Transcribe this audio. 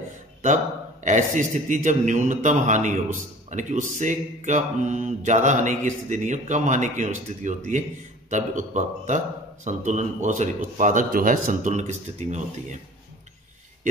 तब ऐसी स्थिति जब न्यूनतम हानि हो, उस यानी कि उससे कम ज़्यादा हानि की स्थिति नहीं हो, कम हानि की स्थिति होती है, तब उत्पादकता संतुलन, सॉरी उत्पादक जो है संतुलन की स्थिति में होती है।